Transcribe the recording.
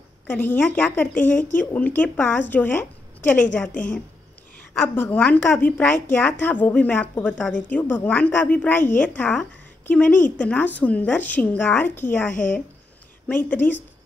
कन्हैया क्या करते हैं कि उनके पास जो है चले जाते हैं। अब भगवान का अभिप्राय क्या था वो भी मैं आपको बता देती हूँ। भगवान का अभिप्राय ये था कि मैंने इतना सुंदर श्रृंगार किया है, मैं इतनी